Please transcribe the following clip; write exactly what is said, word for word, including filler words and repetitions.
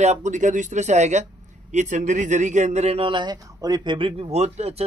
आपको दिखा दूं, इस तरह से आएगा। ये चंदेरी जरी के अंदर रहने वाला है और ये फैब्रिक भी बहुत अच्छा।